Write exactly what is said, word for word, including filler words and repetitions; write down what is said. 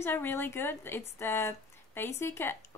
Are really good. It's the basic.